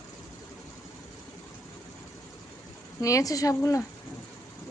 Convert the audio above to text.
নিয়েছে সবগুলো।